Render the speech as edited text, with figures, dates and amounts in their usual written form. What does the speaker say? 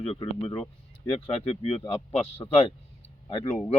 જો ખેડૂત મિત્રો, એક સાથે પિયત આપવા છતાંય આટલો ઉગાવ.